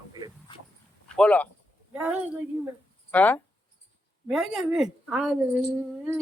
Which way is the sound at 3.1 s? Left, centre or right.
Centre.